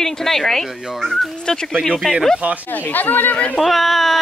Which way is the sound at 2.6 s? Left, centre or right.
Left.